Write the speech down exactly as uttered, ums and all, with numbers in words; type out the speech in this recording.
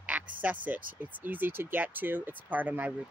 access it. It's easy to get to. It's part of my routine.